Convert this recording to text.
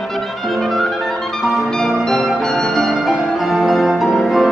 (no speech)